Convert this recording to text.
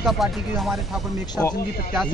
Party के हमारे ठाकुर मेघश्याम सिंह जी प्रत्याशी।